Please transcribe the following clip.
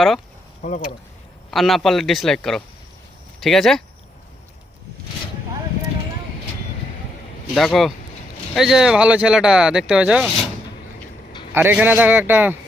করো, ফলো করো, আর না পারলে ডিসলাইক করো, ঠিক আছে? দেখো এই যে ভালো ছেলেটা দেখতে পাচ্ছ, আর এখানে দেখো একটা।